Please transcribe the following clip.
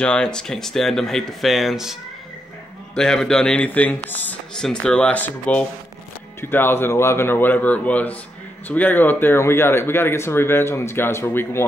Giants, can't stand them, hate the fans. They haven't done anything since their last Super Bowl, 2011 or whatever it was. So we got to go up there and we got to get some revenge on these guys for week 1.